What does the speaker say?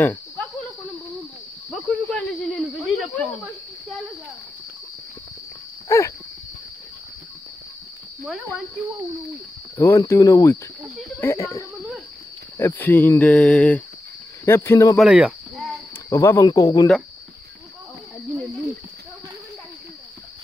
Bakulu kwani zinene, vazila pomba. Mwana wanti wa unu wi. Wanti una wiki. E mfinda. E mfinda mabala ya. Ovava nkoko kunda.